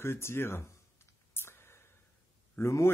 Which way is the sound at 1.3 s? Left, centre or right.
Left.